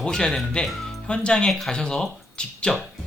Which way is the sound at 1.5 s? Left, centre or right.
Centre.